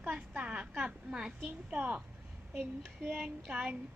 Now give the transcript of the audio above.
กษากับหมาจิ้งจอกเป็นเพื่อนกัน